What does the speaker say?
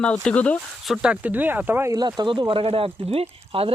ನಾವು ತೆಗೆದು ಸುಟ್ಟಾಕ್ತಿದ್ವಿ ಅಥವಾ ಇಲ್ಲ ತೆಗೆದು ಹೊರಗಡೆ ಹಾಕ್ತಿದ್ವಿ. ಆದರೆ.